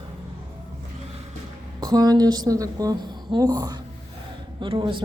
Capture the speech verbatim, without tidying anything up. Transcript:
Конечно, такой. Ух, розмір.